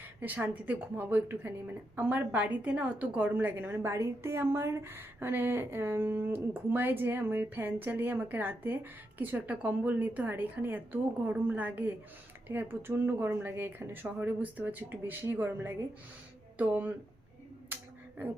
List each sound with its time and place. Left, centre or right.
0.2 s a woman's voice: right
17.7 s finger snapping: right